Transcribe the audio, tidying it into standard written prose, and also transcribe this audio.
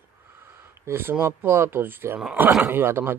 で、スマップアートって頭。